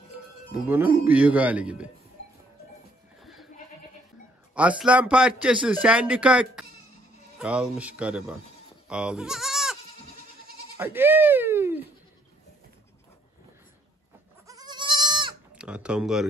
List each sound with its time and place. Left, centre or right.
0.5 s speech: centre
3.2 s goat: centre
4.6 s speech: centre
8.8 s goat: centre
10.8 s speech: centre
14.5 s goat: centre
15.5 s speech: centre